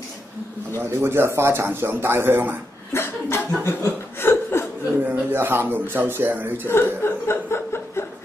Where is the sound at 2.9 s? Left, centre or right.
Left.